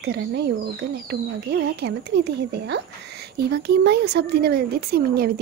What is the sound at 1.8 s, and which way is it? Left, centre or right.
Speech, right.